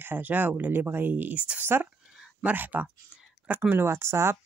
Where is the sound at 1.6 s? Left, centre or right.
Right.